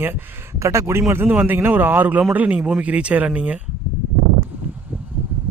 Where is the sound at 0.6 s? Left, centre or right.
Right.